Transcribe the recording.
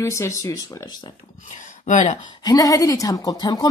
Celsius ولا je sais. Voilà, هنا هذه اللي تهمكم.